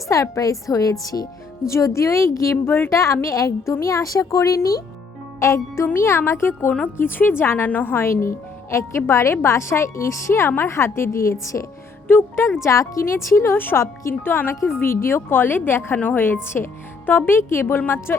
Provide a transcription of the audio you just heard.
Surprise হয়েছি। যদিও এই গিম্বলটা আমি একদমই আশা করিনি, একদমই আমাকে কোনো কিছুই জানানো হয়নি, একেবারে বাসায় এসে আমার হাতে দিয়েছে। টুকটাক যা কিনেছিল সব কিন্তু আমাকে ভিডিও কলে দেখানো হয়েছে, তবে কেবলমাত্র।